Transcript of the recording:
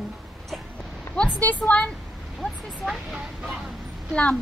What's this one? What's this one? Plum.